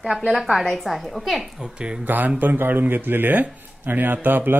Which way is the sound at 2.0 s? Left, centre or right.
Right.